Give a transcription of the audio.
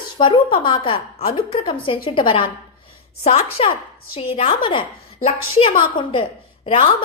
ஸ்வரூபமாக அனுக்கிரகம் செஞ்சுட்டு வரான். சாக்ஷாத் ஸ்ரீராமனை லட்சியமா கொண்டு ராம.